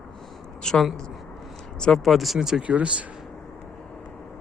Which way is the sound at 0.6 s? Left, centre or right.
Centre.